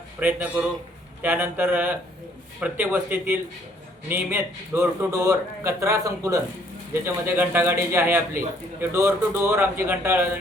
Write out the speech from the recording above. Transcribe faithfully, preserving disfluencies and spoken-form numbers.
प्रयत्न करू. त्यानंतर अ, प्रत्येक वस्तीतील नियमित door to door कचरा संकुलन, ज्याच्यामध्ये घंटागाडी जी आहे आपली, ते door to door आमची घंटा.